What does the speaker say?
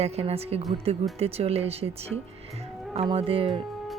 দেখেন আজকে ঘুরতে ঘুরতে চলে এসেছি আমাদের।